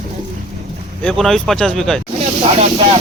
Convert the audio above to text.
1950 बिकाय.